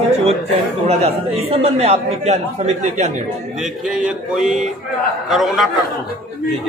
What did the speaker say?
Chain तोड़ा जा सकता है। इस संबंध में आपकी क्या समिति ने क्या निर्णय? देखिए, ये कोई कोरोना कर्फ्यू है।